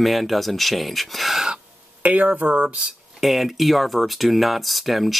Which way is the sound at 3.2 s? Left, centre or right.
Centre.